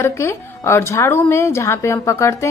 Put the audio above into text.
करके और झाड़ू में जहाँ पे हम पकड़ते